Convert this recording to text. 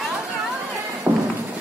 (no speech)